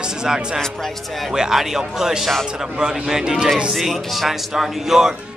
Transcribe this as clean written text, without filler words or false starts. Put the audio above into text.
This is Octane Price Tag. With Audio Push. Shout out to the Brody man, DJ Zeke, Shining Star New York.